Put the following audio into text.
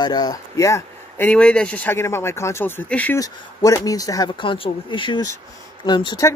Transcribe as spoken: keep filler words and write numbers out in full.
uh, yeah. Anyway, that's just talking about my consoles with issues, what it means to have a console with issues. Um, so technically,